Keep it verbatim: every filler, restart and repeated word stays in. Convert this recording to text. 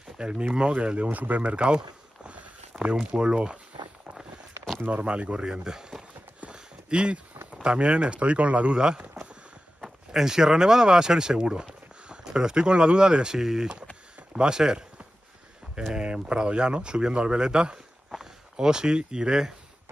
El mismo que el de un supermercado de un pueblo normal y corriente. Y también estoy con la duda, en Sierra Nevada va a ser seguro, pero estoy con la duda de si va a ser en Pradollano, subiendo al Veleta, o si iré.